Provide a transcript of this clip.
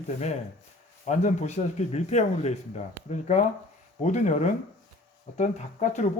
때문에 완전 보시다시피 밀폐형으로 되어 있습니다. 그러니까 모든 열은 어떤 바깥으로.